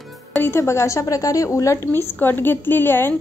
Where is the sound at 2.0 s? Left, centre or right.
Left.